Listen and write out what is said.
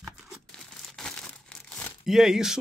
E é isso.